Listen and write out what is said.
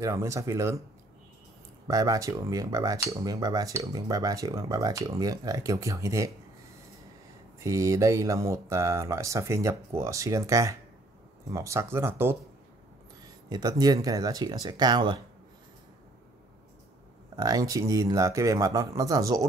Đây là miếng sapphire lớn, 33 triệu một miếng, 33 triệu một miếng, 33 triệu một miếng, 33 triệu một miếng, 33 triệu một miếng. Đấy, kiểu kiểu như thế. Thì đây là một loại sapphire nhập của Sri Lanka, thì màu sắc rất là tốt. Thì tất nhiên cái này giá trị nó sẽ cao rồi. Anh chị nhìn là cái bề mặt nó rất là rỗ.